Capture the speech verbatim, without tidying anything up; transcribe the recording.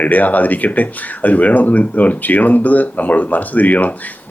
ഇടയാകാതിരിക്കട്ടെ. അതിന് വേണം ചെയ്യണത് നമ്മൾ മനസ്സ് തിരിയണം.